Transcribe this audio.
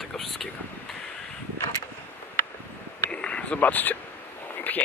Tego wszystkiego. Zobaczcie.